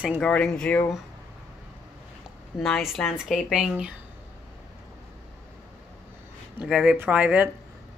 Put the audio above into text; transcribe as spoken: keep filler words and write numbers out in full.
In garden view, nice landscaping, very private.